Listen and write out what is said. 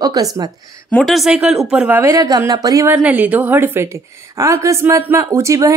અકસ્માત. મોટરસાયકલ ઉપર વાવેરા ગામના પરિવારને લીધો હડફેટે. આ અકસ્માતમાં ઉજીબહેન.